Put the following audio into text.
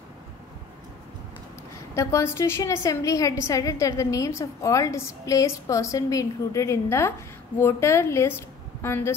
The Constitution Assembly had decided that the names of all displaced persons be included in the voter list on the